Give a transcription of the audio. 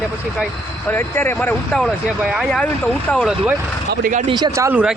પછી કાંઈ. અને અત્યારે મારે ઉતાવળ છે ભાઈ, અહીંયા આવીને તો ઉતાવળ જ હોય. આપણી ગાડી છે ચાલુ રાખી.